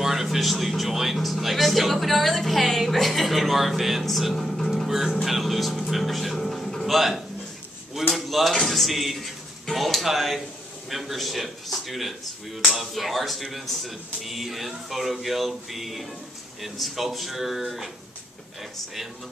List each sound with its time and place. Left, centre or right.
0.0 s speech: centre
4.8 s speech: centre
7.9 s a sound: centre
8.6 s speech: centre